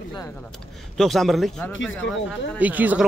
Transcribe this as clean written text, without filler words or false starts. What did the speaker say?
91lik 246. 240.